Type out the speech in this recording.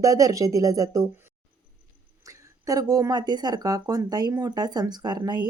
दर्जा दिला जातो. तर गोमातेसारखा कोणताही मोठा संस्कार नाही.